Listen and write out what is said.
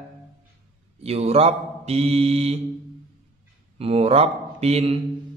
Yurabbi, murabbin.